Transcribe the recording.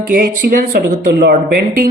কে ছিলেন? সঠিক উত্তর লর্ড বেন্টিঙ্ক।